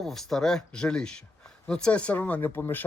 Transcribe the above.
В старе жилище. Но це все одно не помішає.